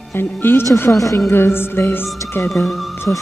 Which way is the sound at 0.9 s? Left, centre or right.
Left.